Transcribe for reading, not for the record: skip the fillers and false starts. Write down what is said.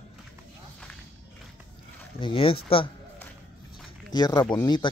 En esta tierra bonita.